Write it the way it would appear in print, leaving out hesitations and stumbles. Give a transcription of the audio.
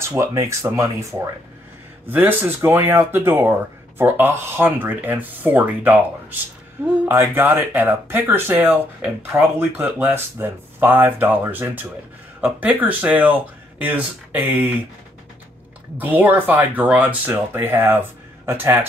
What makes the money for it. This is going out the door for $140. I got it at a picker sale and probably put less than $5 into it. A picker sale is a glorified garage sale they have attached.